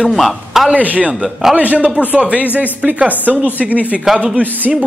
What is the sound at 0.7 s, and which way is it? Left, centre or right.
Speech, right.